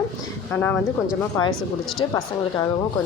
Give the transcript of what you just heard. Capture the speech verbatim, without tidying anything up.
நான் வந்து கொஞ்சமாக பாயசம் குடிச்சிட்டு பசங்களுக்காகவும் கொஞ்சம்.